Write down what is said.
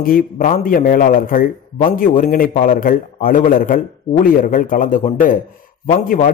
வங்கி பிராந்திய மேலாளர்கள், வங்கி ஒருங்கிணைப்பாளர்கள், அலுவலர்கள், ஊழியர்கள் கலந்து கொண்டு வங்கி.